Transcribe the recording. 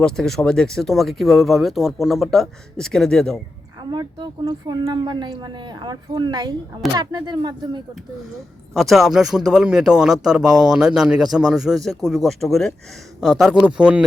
থেকে সবাই দেখছে, তোমাকে কিভাবে পাবে? তোমার ফোন নাম্বারটা স্ক্রিনে দিয়ে দাও। আমার তো কোনো ফোন নাম্বার নাই, মানে আমার ফোন নাই, আমার আপনাদের মাধ্যমে করতে হইব। আচ্ছা, আপনারা শুনতে পারলেন মেয়েটা অনাথ, তার বাবা অনাথ, নানির কাছে মানুষ হয়েছে খুবই কষ্ট করে। তার কোনো ফোন নেই।